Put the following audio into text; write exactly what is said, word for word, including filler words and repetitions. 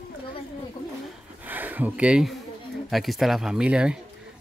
Ok, aquí está la familia, ¿ve?